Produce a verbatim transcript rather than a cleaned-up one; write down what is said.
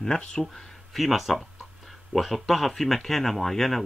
نفسه فيما سبق ويحطها في مكانة معينة.